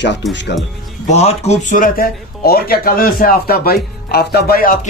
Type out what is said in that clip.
शाहतूश colour बहुत खूबसूरत है। और क्या कलर्स है आफ्ताब भाई? आफ्ताब भाई आपके।